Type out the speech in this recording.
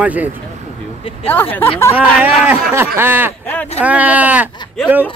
A gente. Ela Ah, é? Ah, eu.